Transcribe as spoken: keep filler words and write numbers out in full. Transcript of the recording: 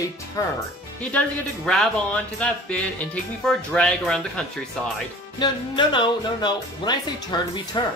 Turn. He doesn't get to grab on to that bit and take me for a drag around the countryside. No, no, no, no, no. When I say turn, we turn.